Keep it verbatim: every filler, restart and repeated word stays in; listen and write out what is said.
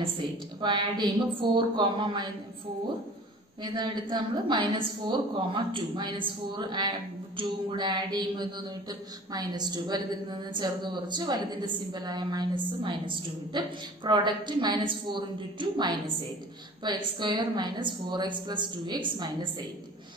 Eight. അപ്പോൾ add ചെയ്യുമ്പോൾ four comma minus four ഏതാ എടുത്ത് നമ്മൾ minus four comma two minus four ടൂവും കൂടെ ആഡ് ചെയ്യുമ്പോൾ എന്തോന്ന് കിട്ടും? Minus two. വലുതിൽ നിന്ന് ചെറുത് കുറച്ച് വലുതിന്റെ സിമ്പലായ minus minus two കിട്ടും. Product minus four into two minus eight. അപ്പോൾ x square minus four x plus two x minus eight.